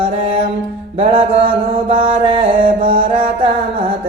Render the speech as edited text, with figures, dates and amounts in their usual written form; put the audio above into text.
ಬೆಳಗೋನು ಬಾರೆ ಭಾರತ ಮಾತೆ.